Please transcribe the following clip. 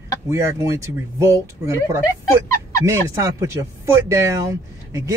We are going to revolt. We're going to put our foot, man, it's time to put your foot down and get.